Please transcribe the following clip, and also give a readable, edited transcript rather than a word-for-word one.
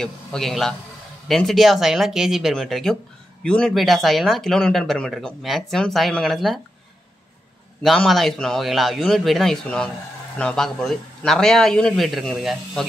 ஓகேங்களா? Density of சாயில்னா kg per metre cube, unit weight of சாயில்னா kilo Newton per metre இருக்கும். Maximum soil மெக்கானிக்ஸில் gamma தான் use பண்ணுவாங்க. ஓகேங்களா? Unit wait தான் use பண்ணுவாங்க. நம்ம பார்க்க போகிறது நிறையா யூனிட் வெயிட் இருக்குதுங்க. ஓகே.